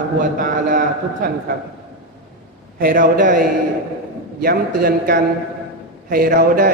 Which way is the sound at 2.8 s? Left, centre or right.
Right.